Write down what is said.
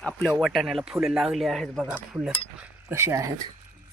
आपल्या वाटाण्याला फुलं लागले आहेत बघा, फुलं कशी आहेत.